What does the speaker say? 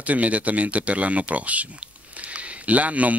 Immediatamente per l'anno prossimo. L'hanno